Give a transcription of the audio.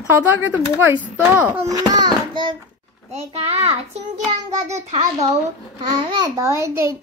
바닥에도 뭐가 있어. 엄마, 내가 신기한 거도 다 넣은 다음에 너희들.